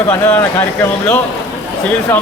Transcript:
అన్నదాన కార్యక్రమంలో సివిల్.